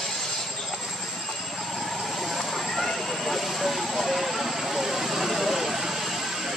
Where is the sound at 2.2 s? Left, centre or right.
Centre.